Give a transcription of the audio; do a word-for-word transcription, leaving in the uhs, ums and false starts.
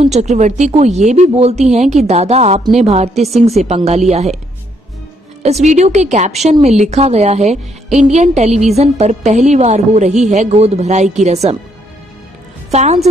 चक्रवर्ती को ये भी बोलती हैं कि दादा, आपने भारती सिंह से पंगा लिया है। इस वीडियो के कैप्शन में लिखा गया है, इंडियन टेलीविजन पर पहली बार हो रही है गोद भराई की रस्म। फैंस।